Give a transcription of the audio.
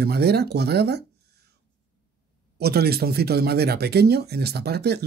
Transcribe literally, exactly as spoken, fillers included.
De madera cuadrada, otro listoncito de madera pequeño en esta parte.